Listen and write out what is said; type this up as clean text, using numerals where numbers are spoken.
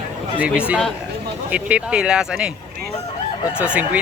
Di bisin 850 last ani. 850.